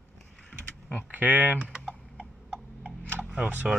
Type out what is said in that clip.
Okay. Oh, sorry.